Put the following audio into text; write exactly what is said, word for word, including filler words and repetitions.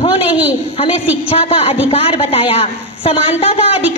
उन्होंने ही हमें शिक्षा का अधिकार बताया, समानता का अधिकार।